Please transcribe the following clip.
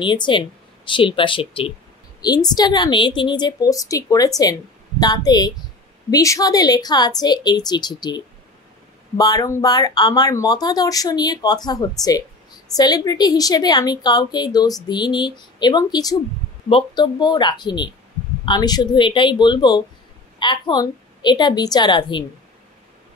জানিয়েছেন শিল্পা শেট্টি। ইনস্টাগ্রামে তিনি যে পোস্টটি করেছেন তাতে বিশদে লেখা আছে এই চিঠিটি। বারংবার আমার মতাদর্শ নিয়ে কথা হচ্ছে। সেলিব্রিটি হিসেবে আমি কাউকেই দোষ দিইনি এবং কিছু বক্তব্যও রাখিনি। আমি শুধু এটাই বলবো, এখন এটা বিচারাধীন।